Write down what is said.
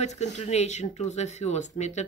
It's continuation to the first.